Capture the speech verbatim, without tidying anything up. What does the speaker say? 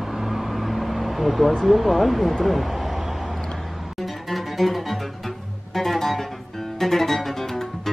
Como que van siguiendo a alguien, creo.